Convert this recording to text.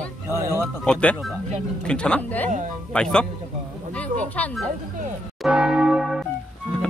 어때? 괜찮아? 네? 맛있어? 네, 괜찮은데.